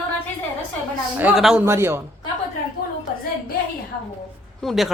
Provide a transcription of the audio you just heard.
નવરા થઈ જાય રસોઈ બનાવી. એક રાઉન્ડ મારી આવવાનો. કાપોતરાના પુલ ઉપર જઈને બેહી આવો. હું દેખાડ.